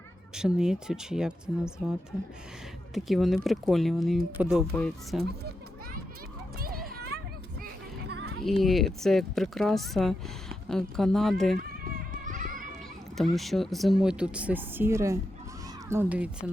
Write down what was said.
Пшеницю, чи як це назвати. Такі вони прикольні, вони мені подобаються. І це як прикраса Канади, тому що зимою тут все сіре. Ну, дивіться.